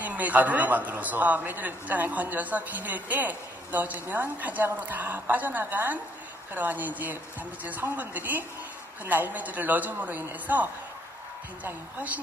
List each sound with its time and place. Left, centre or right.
0.0 s a man's voice: centre